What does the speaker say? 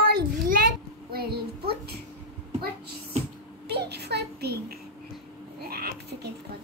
Let will put what's big for pig. Second.